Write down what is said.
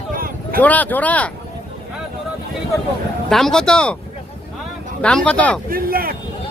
জোড়া জোড়া দাম কত? দাম কত?